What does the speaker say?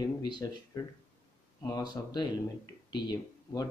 We substitute mass of the element Tm. What